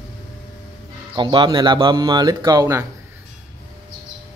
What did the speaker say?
Còn bơm này là bơm Litco nè.